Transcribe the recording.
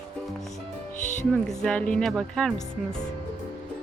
Şunun güzelliğine bakar mısınız?